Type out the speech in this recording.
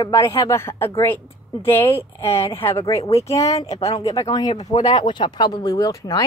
Everybody have a great day and have a great weekend. If I don't get back on here before that, which I probably will tonight.